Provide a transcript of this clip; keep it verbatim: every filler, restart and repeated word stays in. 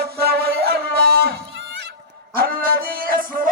ওই আল্লাহ আল্লাযী।